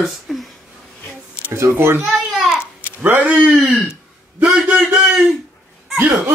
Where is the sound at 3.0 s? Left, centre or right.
Right.